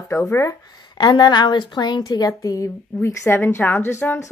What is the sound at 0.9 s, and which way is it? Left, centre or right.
A woman's voice, left.